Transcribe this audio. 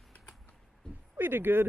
We did good.